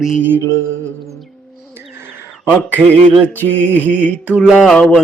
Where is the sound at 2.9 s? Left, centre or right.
Left.